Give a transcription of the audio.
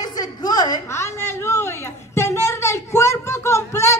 Is it good Aleluya. Tener el cuerpo completo.